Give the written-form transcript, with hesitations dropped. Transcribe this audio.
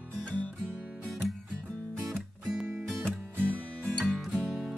(no speech)